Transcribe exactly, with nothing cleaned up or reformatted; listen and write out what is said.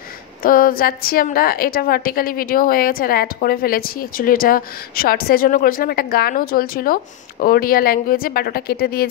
তো যাচ্ছি আমরা। এটা ভার্টিক্যালি ভিডিও হয়ে গেছে আর অ্যাড করে ফেলেছি। অ্যাকচুয়ালি এটা শর্টসের জন্য করেছিলাম, একটা গানও চলছিল ওড়িয়া ল্যাঙ্গুয়েজে, বাট ওটা কেটে দিয়ে।